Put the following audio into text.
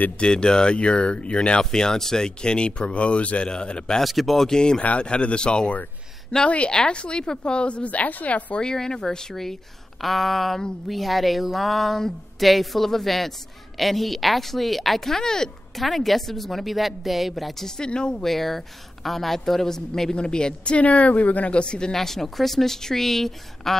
Did your now fiance Kenny propose at a basketball game? How did this all work? No, he actually proposed. It was actually our 4-year anniversary. We had a long day full of events, and he actually, I kind of guessed it was going to be that day, but I just didn't know where. I thought it was maybe going to be at dinner. We were going to go see the National Christmas Tree.